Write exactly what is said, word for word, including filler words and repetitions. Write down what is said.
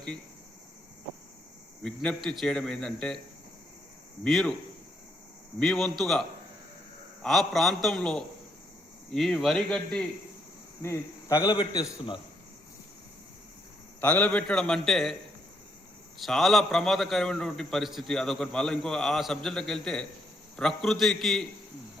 విజ్ఞప్తి చేయడం ఏంటంటే, మీరు మీ వంతుగా ఆ ప్రాంతంలో ఈ వరిగడ్డిని తగలబెట్టేస్తున్నారు. తగలబెట్టడం అంటే చాలా ప్రమాదకరమైనటువంటి పరిస్థితి. అదొకటి. మళ్ళీ ఇంకో ఆ సబ్జెక్ట్లోకి వెళ్తే ప్రకృతికి.